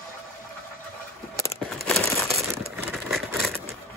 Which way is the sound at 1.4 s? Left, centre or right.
Centre.